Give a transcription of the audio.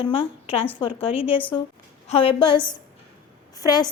Transfer કરી દેશું. હવે બસ ફ્રેશ.